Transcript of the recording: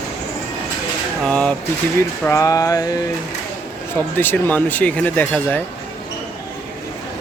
পৃথিবীর প্রায় সব দেশের মানুষই এখানে দেখা যায়।